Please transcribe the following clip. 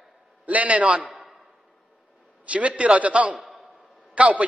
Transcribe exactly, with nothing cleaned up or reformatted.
และแน่นอน ชีวิตที่เราจะต้อง เข้าไป